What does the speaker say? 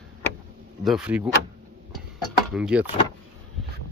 Dă frigul, înghețul.